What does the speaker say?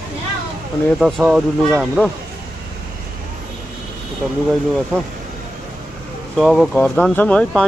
अनि यता छ अरू लुगा हाम्रो, यता लुगै लुगा छ। सो अब घर जान्छौँ है। पानी।